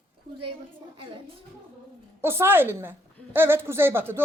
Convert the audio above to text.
Kuzeybatı. Evet. O sağ elin mi? Evet, kuzeybatı.